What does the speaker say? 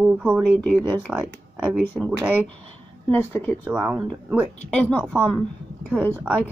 Will probably do this like every single day unless the kids are around, which is not fun because I